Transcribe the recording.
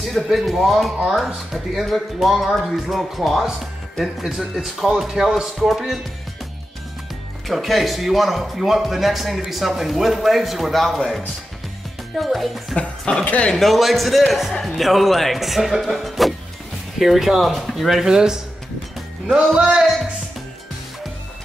See the big long arms? At the end of the long arms are these little claws. And it's called a tailless scorpion. Okay, so you want the next thing to be something with legs or without legs? No legs. Okay, no legs it is. No legs. Here we come. You ready for this? No legs!